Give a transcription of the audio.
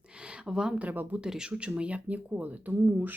Вам треба бути рішучими як ніколи, тому